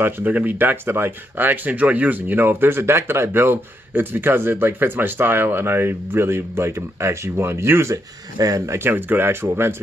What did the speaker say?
And they're going to be decks that I actually enjoy using. You know, if there's a deck that I build, it's because it like fits my style and I really like actually want to use it. And I can't wait to go to actual events.